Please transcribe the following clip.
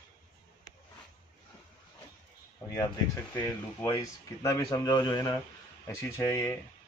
और ये आप देख सकते हैं लुक वाइज कितना भी समझाओ जो है ना ऐसी है ये।